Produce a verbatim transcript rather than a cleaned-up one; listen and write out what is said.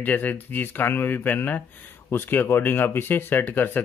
जैसे जिस कान में भी पहनना है उसके अकॉर्डिंग आप इसे सेट कर सकते।